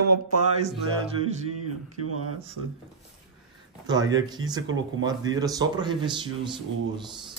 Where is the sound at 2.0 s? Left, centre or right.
Right.